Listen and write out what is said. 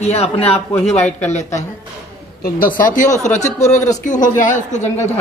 ये अपने आप को ही वाइट कर लेता है। तो साथियों, सुरक्षित पूर्वक रेस्क्यू हो गया है, उसको जंगल।